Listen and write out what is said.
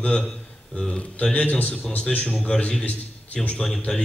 Когда тольяттинцы по-настоящему гордились тем, что они тольяттинцы.